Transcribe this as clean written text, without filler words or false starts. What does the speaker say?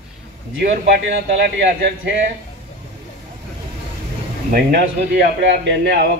જીઓર પાર્ટીના તલાટી હાજર છે. મહિના સુધી આપણે આ બેનને આવક.